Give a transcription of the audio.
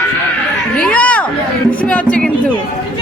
Rio দুষ্টুমি হচ্ছে কিন্তু।